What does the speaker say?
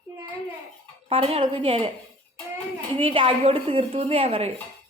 പറഞ്ഞു കൊടുക്കും ഞാൻ. ഇത് ഈ ടാങ്കോട് തീർത്തു എന്ന് ഞാൻ പറയും.